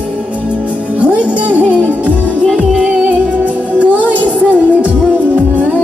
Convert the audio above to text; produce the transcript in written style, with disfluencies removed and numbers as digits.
होता है क्या ये कोई समझा।